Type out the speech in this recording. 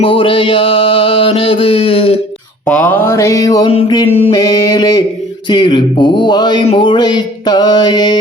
முறையானது. பாறை ஒன்றின் மேலே சிறு பூவாய் முளைத்தாயே.